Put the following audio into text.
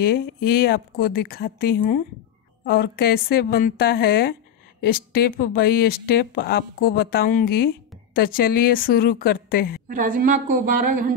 ये आपको दिखाती हूँ और कैसे बनता है step by step आपको बताऊंगी। तो चलिए शुरू करते हैं। राजमा को 12 घंटे।